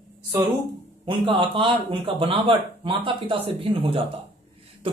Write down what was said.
स्वरूप, उनका आकार, उनका बनावट माता पिता से भिन्न हो जाता। तो।